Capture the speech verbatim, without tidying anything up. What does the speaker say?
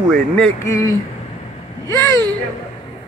With Nikki. Yeah.